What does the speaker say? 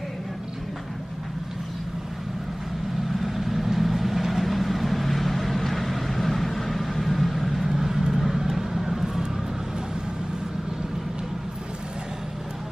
(no speech)